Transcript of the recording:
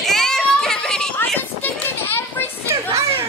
Is giving. I'm sticking every single.